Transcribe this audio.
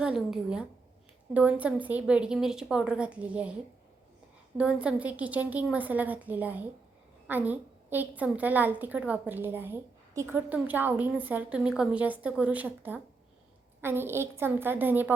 घालून घेऊया. 2 चमचे बेडगी मिरची पावडर घातलेली आहे, 2 चमचे किचन किंग मसाला घातलेला आहे आणि 1 चमचा लाल तिखट वापरलेला आहे. तिखट तुमच्या आवडीनुसार तुम्ही कमी जास्त करू शकता. आणि 1 चमचा धने पावडर.